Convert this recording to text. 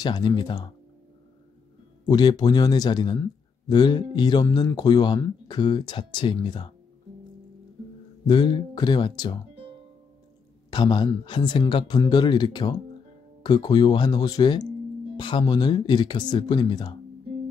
아닙니다. 우리의 본연의 자리는 늘 일 없는 고요함 그 자체입니다. 늘 그래왔죠. 다만 한 생각 분별을 일으켜 그 고요한 호수에 파문을 일으켰을 뿐입니다.